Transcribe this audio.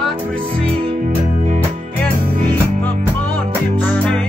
Hypocrisy and heap upon him shame.